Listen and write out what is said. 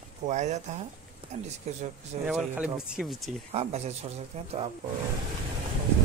वो आ जाता है। एंड इसके खाली बिच्छी बिच्छी आप वैसे छोड़ सकते हैं। तो आपको।